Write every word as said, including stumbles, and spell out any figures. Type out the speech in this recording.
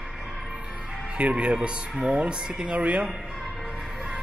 Here we have a small sitting area.